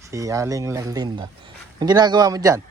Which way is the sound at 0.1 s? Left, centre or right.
Centre.